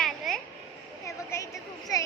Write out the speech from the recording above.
आलोय. हे बघा, इथे खूप सारे.